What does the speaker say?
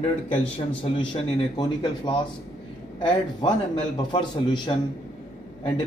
Calcium solution in a conical flask. Add 1 ml buffer solution and a